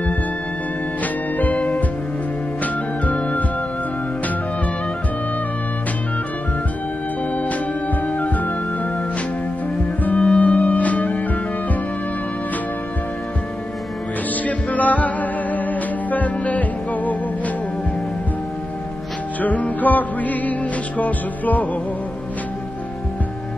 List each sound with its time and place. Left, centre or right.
1.4 s music: left
8.2 s music: left
10.0 s music: left
14.4 s music: left
19.4 s music: left